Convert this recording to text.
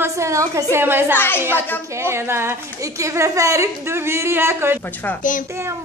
Você não quer ser mais a minha pequena e que prefere dormir e acordar. Pode falar. Tempo.